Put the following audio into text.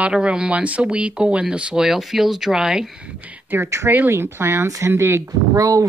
Water them once a week or when the soil feels dry. They're trailing plants and they grow.